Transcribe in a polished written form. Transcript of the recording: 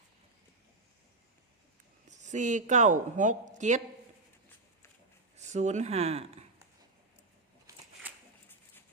496705